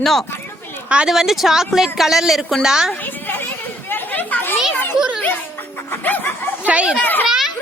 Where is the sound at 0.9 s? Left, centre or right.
Centre.